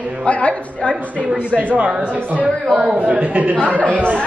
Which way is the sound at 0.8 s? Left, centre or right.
Centre.